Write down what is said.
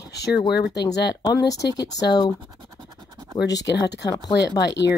Sure where everything's at on this ticket, so we're just going to have to kind of play it by ear.